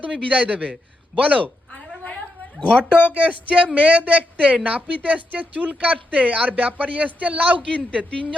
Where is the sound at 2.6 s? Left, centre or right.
Left.